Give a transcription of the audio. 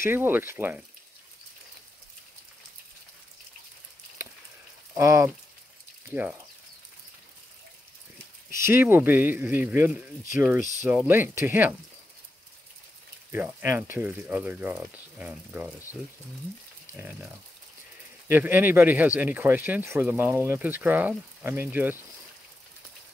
She will explain. Yeah. She will be the villagers' link to him. Yeah, and to the other gods and goddesses. Mm-hmm. And if anybody has any questions for the Mount Olympus crowd, I mean, just